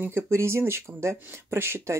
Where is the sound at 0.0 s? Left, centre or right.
Right.